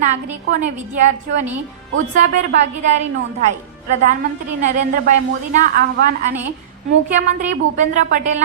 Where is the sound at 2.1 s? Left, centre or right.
Right.